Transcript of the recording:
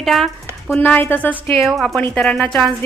बेटा, पुन्हा आहे तसंच ठेव. आपण इतरांना चान्स.